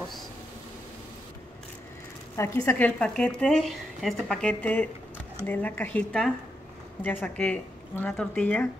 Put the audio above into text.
Aquí saqué el paquete, este paquete de la cajita. Ya saqué una tortilla.